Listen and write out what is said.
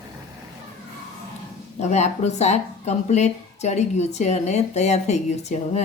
હવે આપણું શાક કમ્પ્લીટ ચડી ગયું છે અને તૈયાર થઈ ગયું છે. હવે.